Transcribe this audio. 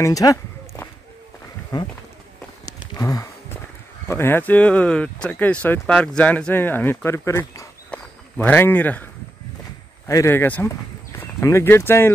मानिन्छ। यहाँ चाहिँ ठ्याक्कै शहीद पार्क जाने चाहिँ हामी करिब करिब भर्याङनिर आइरहेका छौँ। हामीले गेट चाहिँ।